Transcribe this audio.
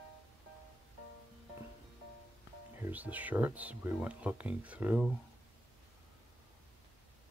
Here's the shirts. We went looking through.